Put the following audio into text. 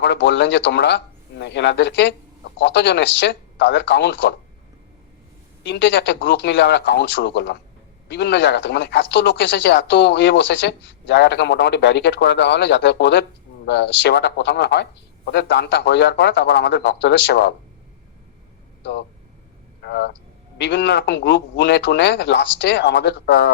বললেন যে তোমরা এনাদেরকে কতজন এসছে তাদের কাউন্ট করো। তিনটে চারটে গ্রুপ মিলে আমরা কাউন্ট শুরু করলাম বিভিন্ন জায়গা থেকে, মানে এত লোক এসেছে, এত এ বসেছে, জায়গাটাকে মোটামুটি ব্যারিকেড করে দেওয়া হলো যাতে ওদের সেবাটা প্রথমে হয়, ওদের দানটা হয়ে যাওয়ার পরে তারপর আমাদের ভক্তদের সেবা হবে। তো বিভিন্ন রকম গ্রুপ গুনে টুনে লাস্টে আমাদের।